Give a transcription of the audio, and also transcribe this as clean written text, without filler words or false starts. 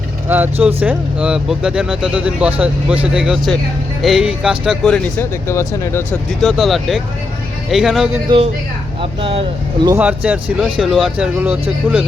চলছে, বোগদাদিয়া নয় ততদিন বসে থেকে হচ্ছে এই কাজটা করে নিছে। দেখতে পাচ্ছেন এটা হচ্ছে দ্বিতীয় তলার ডেক। এইখানেও কিন্তু আপনার লোহার চেয়ার ছিল, সে লোহার চেয়ারগুলো হচ্ছে খুলে।